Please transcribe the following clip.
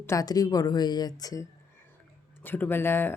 তাড়াতাড়ি বড় হয়ে যাচ্ছে। ছোটোবেলা।